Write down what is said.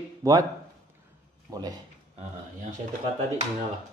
Buat boleh. Yang saya tukar tadi ini lah.